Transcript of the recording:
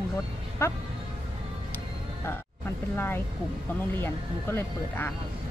รถปั๊บ มันเป็นไลน์กลุ่มของโรงเรียนหนูก็เลยเปิดอ่าน